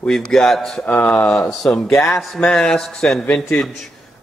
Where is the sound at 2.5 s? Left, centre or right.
Centre.